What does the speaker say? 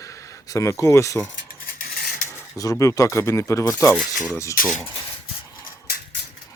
Саме колесо зробив так, аби не переверталося в разі чого.